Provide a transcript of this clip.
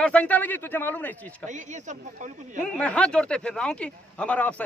संहिता लगी, तुझे मालूम नहीं इस चीज का। ये सब मैं हाथ जोड़ते फिर रहा हूँ कि हमारा आपसे।